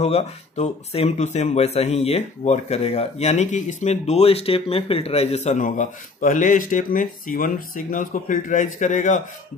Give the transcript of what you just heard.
होगा, तो same to same वैसा ही ये वर्क करेगा। यानी कि इसमें दो स्टेप में फिल्टराइजेशन होगा। पहले स्टेप में C1 signals को फिल्टराइज करेगा,